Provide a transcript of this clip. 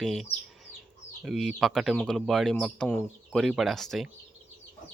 ఈ పక్కటెముకలు బాడీ మొత్తం కొరికి పడేస్తాయి.